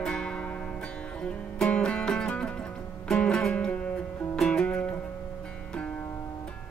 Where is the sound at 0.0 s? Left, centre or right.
Centre.